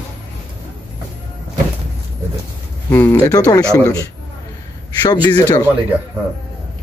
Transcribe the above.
এটাও তো অনেক সুন্দর, সব ডিজিটাল। হ্যাঁ।